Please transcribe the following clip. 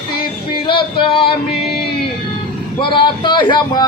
ती फिरत आम्ही, पर आता ह्या.